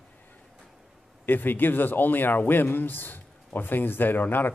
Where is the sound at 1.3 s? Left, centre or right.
Left.